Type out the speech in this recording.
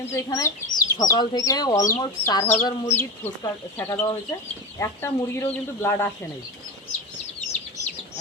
কিন্তু এখানে সকাল থেকে অলমোস্ট 4000 মুরগির ঠোঁট সেকা দেওয়া হয়েছে, একটা মুরগিরও কিন্তু ব্লাড আসে নাই।